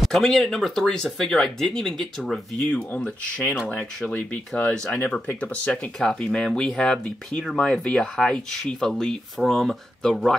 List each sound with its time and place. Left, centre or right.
0.0 s speech: centre